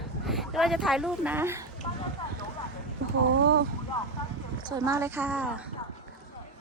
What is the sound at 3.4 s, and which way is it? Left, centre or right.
Speech, right.